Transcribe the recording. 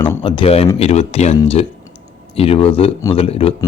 അധ്യായം 25, 20 മുതൽ 24.